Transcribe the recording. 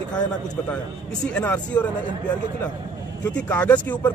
दिखाया ना कुछ बताया, इसी एनआरसी और एनपीआर के खिलाफ, क्योंकि कागज के ऊपर।